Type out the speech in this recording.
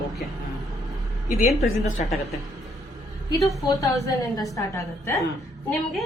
Okay, ಇದೇನ್ price ಇಂದ start ಆಗುತ್ತೆ? ಇದು 4000 ಇಂದ ಸ್ಟಾರ್ಟ್ ಆಗುತ್ತೆ. ನಿಮ್ಗೆ.